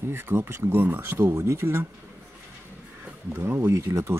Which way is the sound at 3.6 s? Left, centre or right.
Right.